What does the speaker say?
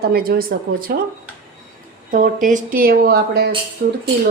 તમે જોઈ શકો છો. તો ટેસ્ટી એવો આપણે સુરતી.